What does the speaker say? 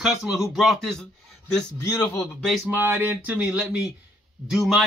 Customer who brought this beautiful Bassmod in to me, let me do my